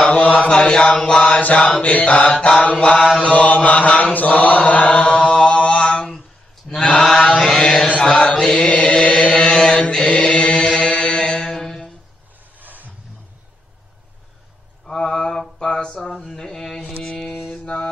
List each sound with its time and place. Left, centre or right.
0.1 s mantra: left
0.5 s mantra: left
7.1 s chant: centre
7.5 s mantra: centre
8.0 s chant: left
10.8 s music: left; by 11.9 s centre
12.5 s a sound: right
14.9 s a sound: centre
15.6 s mantra: centre
16.3 s a sound: centre
17.0 s mantra: centre